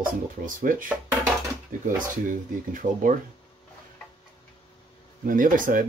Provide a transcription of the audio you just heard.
Single throw switch that goes to the control board. And on the other side,